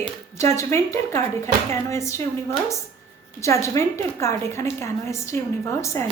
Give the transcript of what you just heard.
জাজমেন্টের card এখানে কেন এসছে ইউনিভার্স? জাজমেন্টের কার্ড এখানে কেন এসছে ইউনিভার্স?